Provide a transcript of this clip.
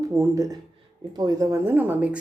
பூண்டு. இப்போது இதை வந்து நம்ம மிக்ஸி.